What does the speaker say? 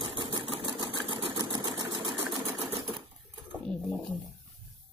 ये देखिए।